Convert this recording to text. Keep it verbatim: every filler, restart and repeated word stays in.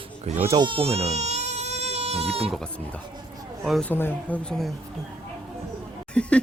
그 여자 옷 보면은 이쁜 것 같습니다. 아유, 선해요. 아이고, 선해요.